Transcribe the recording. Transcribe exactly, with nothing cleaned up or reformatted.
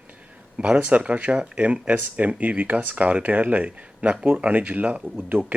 भारत सरकारच्या M S M E विकास कार्यालय नागपूर आणि जिल्हा उद्योग.